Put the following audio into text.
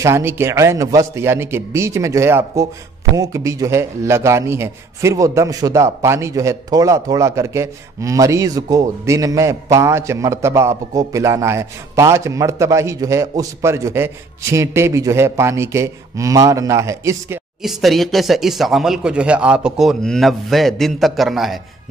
पेशानी के ऐन वस्त यानी कि बीच में जो है आपको फूंक भी जो है लगानी है। फिर वो दमशुदा पानी जो है थोड़ा थोड़ा करके मरीज़ को दिन में 5 मर्तबा आपको पिलाना है। 5 मर्तबा ही जो है उस पर जो है छींटे भी जो है पानी के मारना है। इसके इस तरीके से इस अमल को जो है आपको 90 दिन तक करना है।